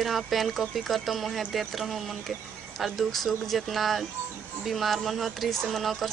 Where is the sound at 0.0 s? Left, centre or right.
Centre.